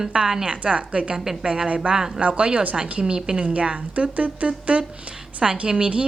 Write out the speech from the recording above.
น้ำตาลเนี่ยจะเกิดการเปลี่ยนแปลงอะไรบ้าง เราก็หยดสารเคมีไปหนึ่งอย่าง ตึ๊ดตึ๊ดตึ๊ดตึ๊ดสารเคมีที่